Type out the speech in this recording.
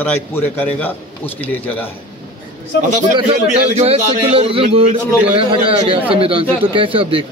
शराइत पूरे करेगा उसके लिए जगह है। जो है सेक्युलरिज्म वर्ड जो है हटाया गया संविधान से, तो कैसे आप देखते?